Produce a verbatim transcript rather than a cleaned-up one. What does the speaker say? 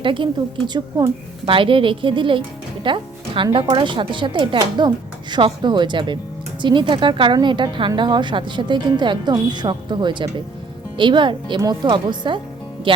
এটা কিন্তু কিছুক্ষণ বাইরে রেখে দিলেই এটা ঠান্ডা করার সাথে সাথে এটা একদম শক্ত হয়ে যাবে। চিনি থাকার কারণে এটা ঠান্ডা হওয়ার সাথে সাথেই কিন্তু একদম শক্ত হয়ে যাবে। এইবার এমতো অবস্থায়।